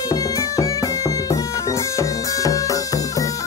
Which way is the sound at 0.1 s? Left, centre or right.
Left.